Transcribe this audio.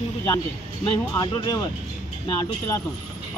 को जानते हैं। मैं हूँ ऑटो ड्राइवर, मैं ऑटो चलाता हूँ।